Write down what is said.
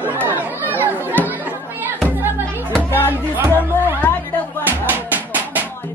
ᱪᱮᱛᱟᱱ ᱫᱤᱥᱚᱢ ᱦᱟᱴ ᱯᱟᱛᱟ᱾